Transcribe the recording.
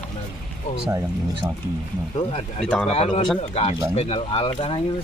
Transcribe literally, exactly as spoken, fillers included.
Sayang yung isang kilo. Di tangan na palubusan. Di ba? Penal ala tangan.